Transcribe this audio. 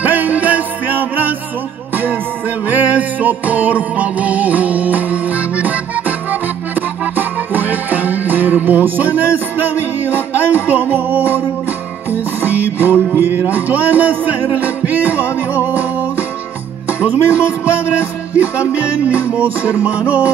Venga ese abrazo y ese beso, por favor. Fue tan hermoso en esta vida tanto amor, que si volviera yo a nacer le pido a Dios los mismos padres y también mismos hermanos.